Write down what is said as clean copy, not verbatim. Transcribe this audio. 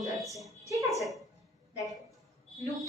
যাচ্ছে, ঠিক আছে? দেখো লুক।